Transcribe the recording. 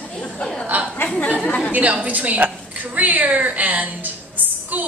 Thank you. You know, between career and school.